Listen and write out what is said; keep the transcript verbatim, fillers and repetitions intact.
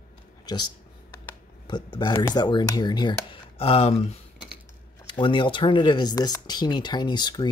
Just put the batteries that were in here in here. Um, when the alternative is this teeny tiny screen.